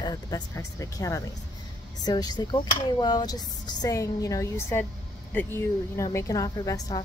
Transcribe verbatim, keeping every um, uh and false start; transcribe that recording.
uh, the best price that I can on these. So she's like, okay, well, just saying, you know, you said that you, you know, make an offer, best offer.